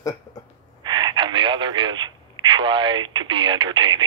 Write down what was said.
And the other is try to be entertaining.